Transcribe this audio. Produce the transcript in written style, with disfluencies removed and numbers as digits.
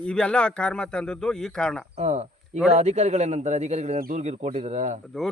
ಇವೆಲ್ಲ ಕರ್ಮ ತಂದದ್ದು ಈ ಕಾರಣ. ಈಗ ಅಧಿಕಾರಿಗಳೇನಂತಾರೆ? ಅಧಿಕಾರಿಗಳೇನ ದೂರ್ ಗೀರ್ ಕೊಟ್ಟಿದ್ದಾರಾ? ದೂರ.